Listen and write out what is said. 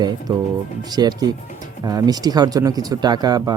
তো সে আর কি মিষ্টি খাওয়ার জন্য কিছু টাকা বা।